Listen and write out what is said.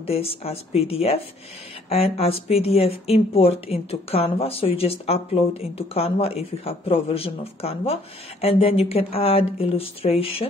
This as PDF and as PDF import into Canva. So you just upload into Canva if you have pro version of Canva, and then you can add illustration.